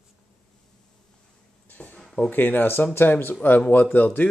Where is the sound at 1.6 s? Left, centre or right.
Left.